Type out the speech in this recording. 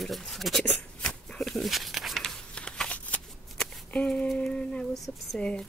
Little swatches. And I was upset.